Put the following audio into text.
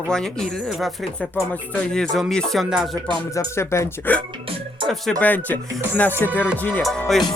Powołaniu i w Afryce pomoc, to Jezu, misjonarze pomoc, zawsze będzie. Zawsze będzie. W naszej rodzinie. O Jezu.